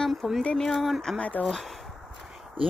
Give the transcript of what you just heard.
봄 되면 아마도 이